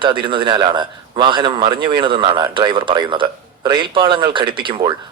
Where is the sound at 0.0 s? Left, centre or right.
Right.